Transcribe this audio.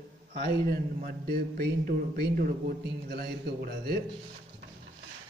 Oil and மட்டு, பெயிண்டோட coating இதெல்லாம் இருக்கக்கூடாது.